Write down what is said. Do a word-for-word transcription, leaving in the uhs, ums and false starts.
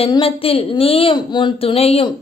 ஜென்மத்தில் நீயும் உன் துணையும்.